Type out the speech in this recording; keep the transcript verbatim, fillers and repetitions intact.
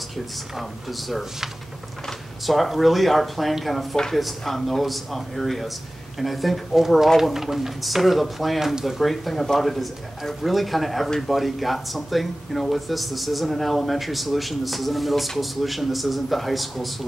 Kids um, deserve. So our, really our plan kind of focused on those um, areas. And I think overall, when, when you consider the plan, the great thing about it is I really kind of everybody got something, you know, with this. This isn't an elementary solution. This isn't a middle school solution. This isn't the high school solution.